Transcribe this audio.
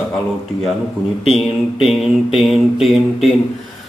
Kalau di anu bunyi tin tin tin tin tin.